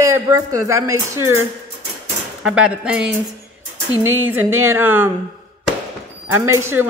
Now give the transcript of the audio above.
Bad breath because I make sure I buy the things he needs, and then I make sure.